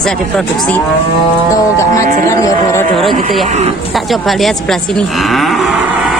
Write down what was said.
Bisa diproduksi. Tuh gak majeran ya, doro-doro gitu ya. Tak coba lihat sebelah sini.